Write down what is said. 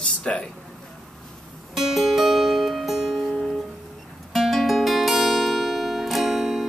Stay.